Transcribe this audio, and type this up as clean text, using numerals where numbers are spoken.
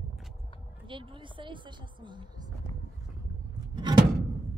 گل بروی سری سرش هستم.